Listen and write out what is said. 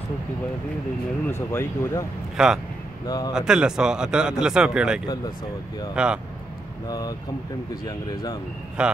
څوک کې به د نهرونو صفایي کې وجه. ښه. دا 18مه پیړۍ کې. 1800 کې. ها. دا کم ټایم کې چې انګریزان.